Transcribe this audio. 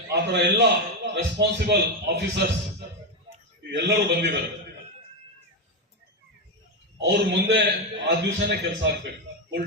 ಆ ತರ ಎಲ್ಲ ರೆಸ್ಪಾನ್ಸಿಬಲ್ ಆಫೀಸರ್ಸ್ ಎಲ್ಲರೂ ಬಂದಿದ್ದಾರೆ. ಅವ್ರ ಮುಂದೆ ಆ ದಿವಸನೇ ಕೆಲಸ ಆಗ್ಬೇಕು. ಫುಲ್.